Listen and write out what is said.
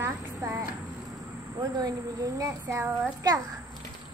Rocks, but we're going to be doing that, so let's go.